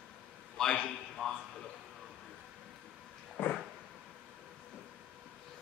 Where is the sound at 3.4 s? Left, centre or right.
Left.